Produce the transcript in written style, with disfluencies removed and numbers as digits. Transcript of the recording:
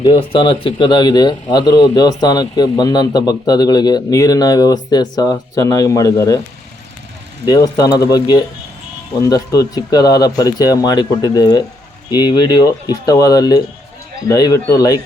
ದೇವಸ್ಥಾನ ಚಿಕ್ಕದಾಗಿದೆ, ಆದರೂ ದೇವಸ್ಥಾನಕ್ಕೆ ಬಂದಂಥ ಭಕ್ತಾದಿಗಳಿಗೆ ನೀರಿನ ವ್ಯವಸ್ಥೆ ಸಹ ಚೆನ್ನಾಗಿ ಮಾಡಿದ್ದಾರೆ. ದೇವಸ್ಥಾನದ ಬಗ್ಗೆ ಒಂದಷ್ಟು ಚಿಕ್ಕದಾದ ಪರಿಚಯ ಮಾಡಿಕೊಟ್ಟಿದ್ದೇವೆ. ಈ ವಿಡಿಯೋ ಇಷ್ಟವಾದಲ್ಲಿ ದಯವಿಟ್ಟು ಲೈಕ್.